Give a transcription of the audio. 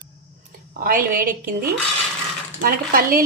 Oil వేడెక్కింది. మనకి పల్లీలు.